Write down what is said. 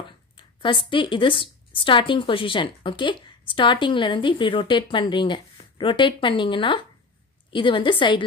First இது starting position. Okay, ஸ்டார்டிங்லேருந்து இப்படி ரொட்டேட் பண்ணுறீங்க. ரொட்டேட் பண்ணிங்கன்னா இது வந்து சைடில்.